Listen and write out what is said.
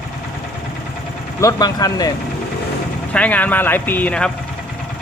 รถบางคันเนี่ย ใช้งานมาหลายปีนะครับ